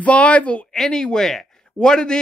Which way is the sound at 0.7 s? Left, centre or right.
Centre.